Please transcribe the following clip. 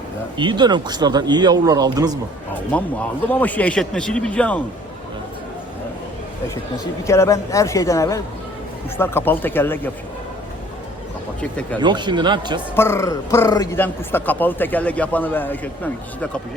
İyi dönem kuşlardan iyi yavrular aldınız mı? Almam mı? Aldım ama şey eşetmesini bileceksin onun. Eşetmesi. Bir kere ben her şeyden evvel kuşlar kapalı tekerlek yapacak. Kapatacak tekerlek. Yok şimdi ne yapacağız? Pır pır giden kuşta kapalı tekerlek yapanı ben eşetmem. İkisi de kapacak.